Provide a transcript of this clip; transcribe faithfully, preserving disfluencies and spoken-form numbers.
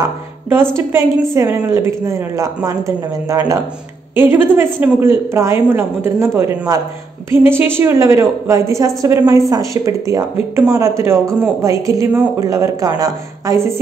ഡോർസ്റ്റെപ്പ് banking സേവനങ്ങൾ ലഭിക്കുന്നതിനുള്ള മാനദണ്ഡം എന്താണ്? എഴുപത് വയസ്സിന് മുകളിൽ പ്രായമുള്ള മുതിർന്ന പൗരന്മാർ, ഭിന്നശേഷിയുള്ളവരോ വൈദ്യശാസ്ത്രപരമായി സാക്ഷ്യപ്പെടുത്തിയ വിട്ടുമാറാത്ത രോഗമോ വൈകല്യമോ ഉള്ളവർക്കാണ് I C C.